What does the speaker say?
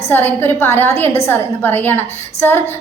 Sir, എനിക്കൊരു പരാതിയുണ്ട് sir എന്ന് പറയുകയാണ്. സാർ,